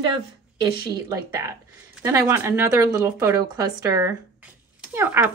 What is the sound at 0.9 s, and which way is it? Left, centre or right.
Speech, centre.